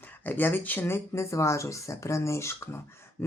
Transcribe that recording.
Я відчинить не зважуся, принишкну.